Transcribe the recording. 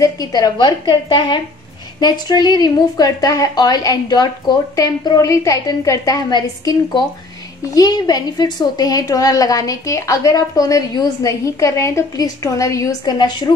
की तरह वर्क करता है, नेचुरली रिमूव करता है oil and dot को, टेम्पोरली टाइटन करता है हमारी स्किन को। ये बेनिफिट्स होते हैं टोनर लगाने के। अगर आप टोनर यूज़ नहीं कर रहे हैं तो please toner use करना शुरू।